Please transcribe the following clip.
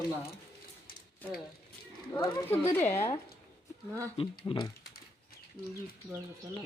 না। 10 বছর ধরে না। না। 10 বছর না।